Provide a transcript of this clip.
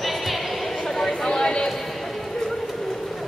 Vamos, dale.